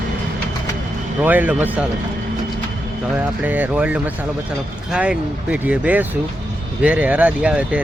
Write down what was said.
રોયલનો મસાલો. તો હવે આપણે રોયલનો મસાલો બસાલો ખાઈને પેઢીએ બેસું, જ્યારે હરાજી આવે ત્યારે.